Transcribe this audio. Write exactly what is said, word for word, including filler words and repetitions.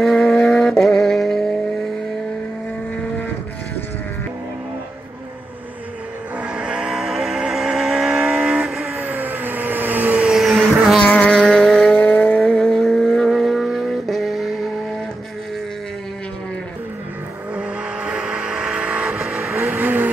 (no speech)